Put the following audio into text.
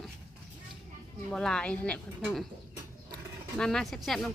บ่หลายนั่นแหละพ่อพี่น้อง มามาแซ่บๆนำ